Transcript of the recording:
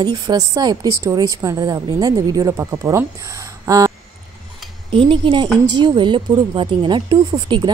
ஃப்ரெஷ்ஷாக எப்படி ஸ்டோரேஜ் பண்ணுறது அப்படின்னு தான் இந்த வீடியோவில் பார்க்க போகிறோம். இன்றைக்கி நான் இஞ்சியும் வெள்ளைப்பூடும் பார்த்தீங்கன்னா 250 கிராம்.